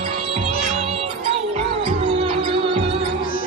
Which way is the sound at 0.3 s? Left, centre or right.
Centre.